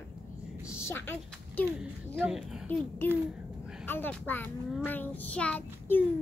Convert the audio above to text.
Shark do do do do. I like my shark do.